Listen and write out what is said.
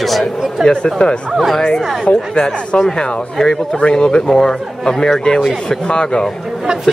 Yes, it does. I hope that somehow you're able to bring a little bit more of Mayor Daley's Chicago to